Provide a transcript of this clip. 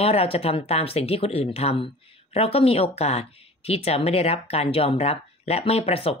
เราจะทำตามสิ่งที่คนอื่นทำเราก็มีโอกาสที่จะไม่ได้รับการยอมรับและไม่ประสบ